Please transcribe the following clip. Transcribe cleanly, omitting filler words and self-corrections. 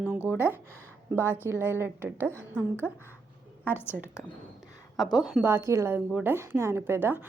ഒന്നും കൂടെ ബാക്കിയുള്ളതിലിട്ടിട്ട് നമുക്ക് അരച്ചെടുക്കാം. അപ്പോൾ ബാക്കിയുള്ളതും കൂടെ ഞാനിപ്പോൾ ഇതാ.